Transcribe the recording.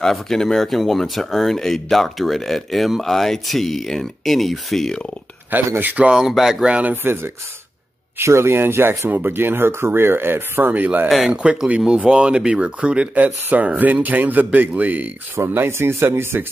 African-American woman to earn a doctorate at MIT in any field. Having a strong background in physics, Shirley Ann Jackson will begin her career at Fermilab and quickly move on to be recruited at CERN. Then came the big leagues. From 1976